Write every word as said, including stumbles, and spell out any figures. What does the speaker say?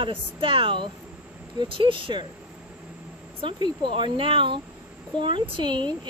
To style your t-shirt. Some people are now quarantined.